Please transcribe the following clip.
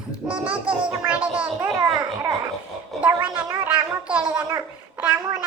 ನೀನೇಕೆ ಹೀಗೆ ಮಾಡಿದೆ ಎಂದು ದೆವ್ವನನ್ನು ರಾಮು ಕೇಳಿದನು. ರಾಮು.